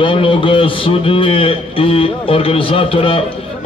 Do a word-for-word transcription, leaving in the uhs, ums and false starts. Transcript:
Glavnog sudije i organizatora.